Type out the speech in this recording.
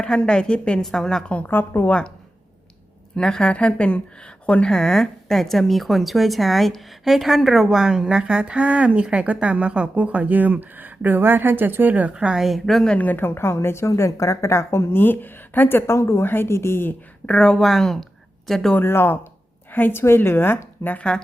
ท่านใดที่เป็นเสาหลักของครอบครัว นะคะ ท่านเป็นคนหาแต่จะมีคนช่วยใช้ ให้ท่านระวังนะคะ ถ้ามีใครก็ตามมาขอกู้ขอยืม หรือว่าท่านจะช่วยเหลือใคร เรื่องเงินเงินทองทองในช่วงเดือนกรกฎาคมนี้ ท่านจะต้องดูให้ดีๆ ระวังจะโดนหลอกให้ช่วยเหลือนะคะ